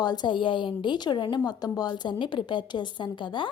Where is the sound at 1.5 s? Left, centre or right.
Left.